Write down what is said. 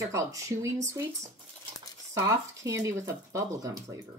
They're called chewing sweets. Soft candy with a bubblegum flavor.